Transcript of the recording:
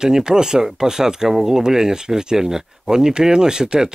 Это не просто посадка в углубление смертельно. Он не переносит это.